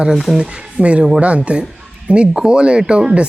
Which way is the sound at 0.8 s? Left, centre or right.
Right.